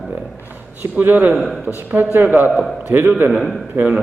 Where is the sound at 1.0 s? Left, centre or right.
Right.